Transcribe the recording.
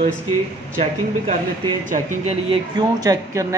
तो इसकी चेकिंग भी कर लेते हैं। चेकिंग के लिए क्यों चेक करना।